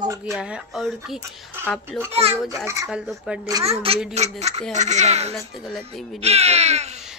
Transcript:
हो गया है। और कि आप लोग को रोज आजकल तो पर डेली हम वीडियो देखते हैं, मेरा गलत गलत ही वीडियो को।